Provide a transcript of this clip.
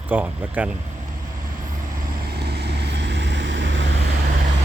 ก่อนละกัน